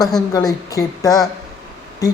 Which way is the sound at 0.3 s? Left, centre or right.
Centre.